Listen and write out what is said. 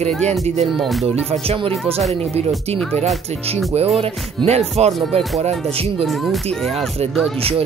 Ingredienti del mondo. Li facciamo riposare nei pirottini per altre 5 ore, nel forno per 45 minuti e altre 12 ore.